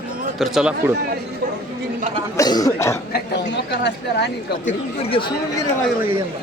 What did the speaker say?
तर चला पुढं.